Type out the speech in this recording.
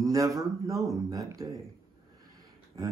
Never known that day.